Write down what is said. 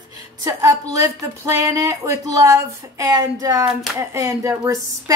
to uplift the planet with love and respect.